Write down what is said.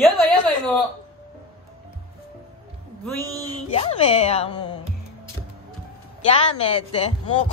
やばいやばい、もう。ブイーン。やめや、もう。やめて。もう。